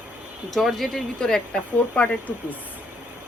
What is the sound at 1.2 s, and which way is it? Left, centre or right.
Speech, centre.